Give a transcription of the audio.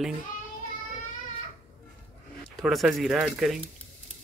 लेंगे, थोड़ा सा ज़ीरा ऐड करेंगे।